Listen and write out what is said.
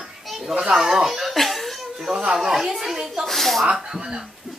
Sino kasama mo? Sino kasama mo? Ayusin mo yung talk mo. Ha?